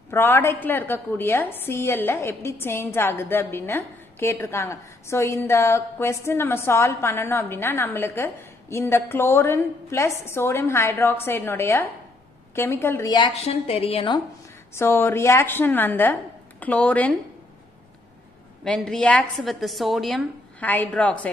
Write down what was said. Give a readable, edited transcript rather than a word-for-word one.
ப்ராடக்ட்ல இருக்கக்கூடிய Cl எப்படி change ஆகுது அப்படின்னு கேட்டிருக்காங்க. ஸோ இந்த கொஸ்டின் நம்ம சால்வ் பண்ணணும் அப்படின்னா நம்மளுக்கு இந்த chlorine plus sodium ஹைட்ராக்சைடுனுடைய chemical reaction தெரியணும். ஸோ ரியாக்ஷன் வந்து chlorine when reacts with the sodium hydroxide.